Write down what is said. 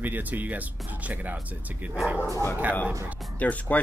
Video too. You guys should check it out. It's a good video. There's questions.